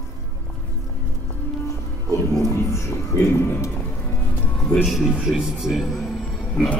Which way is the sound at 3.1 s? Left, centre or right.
Left.